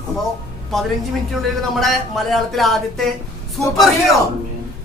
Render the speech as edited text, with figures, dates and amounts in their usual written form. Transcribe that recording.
അപ്പോ 15 മിനിറ്റിനുള്ളിൽ നമ്മുടെ മലയാളത്തിലെ ആദ്യത്തെ സൂപ്പർ ഹീറോ.